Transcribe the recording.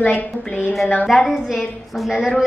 Like to play na lang. That is it. Maglalaro.